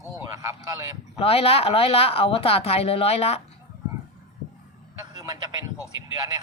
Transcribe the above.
กู้นะครับ ก็เลย ร้อยละร้อยละ เอาภาษาไทยเลยร้อยละ ก็คือมันจะเป็น60เดือนเนี่ย